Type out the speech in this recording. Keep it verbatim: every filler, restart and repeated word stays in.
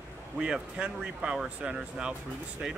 We have ten repower centers now through the state.